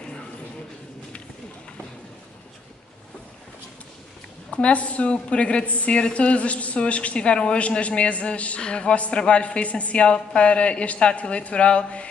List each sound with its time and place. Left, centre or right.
4.5 s a woman's voice: left